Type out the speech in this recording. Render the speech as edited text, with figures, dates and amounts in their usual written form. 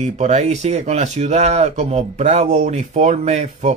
Y por ahí sigue con la ciudad como Bravo Uniforme.